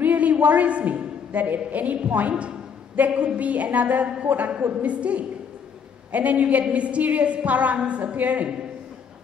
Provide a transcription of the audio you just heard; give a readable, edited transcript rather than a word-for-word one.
Really worries me that at any point there could be another quote-unquote mistake. And then you get mysterious parangs appearing.